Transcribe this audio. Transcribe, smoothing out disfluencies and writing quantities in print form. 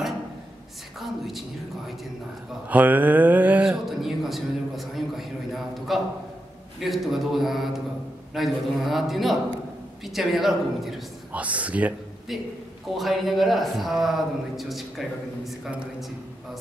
れセカンド1、2塁間空いてんなとか、へえ。ショート2遊間閉めてるから3遊間広いなとか、レフトがどうだなとか、ライトがどうだなっていうのはピッチャー見ながらこう見てるっす。あ、すげえ。でこう入りながらサードの位置をしっかり確認、セカンドの位置、ファース